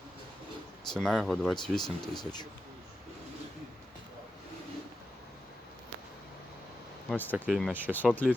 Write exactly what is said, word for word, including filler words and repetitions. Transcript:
Ціна його двадцять вісім тисяч. Ось такий на шістсот літрів.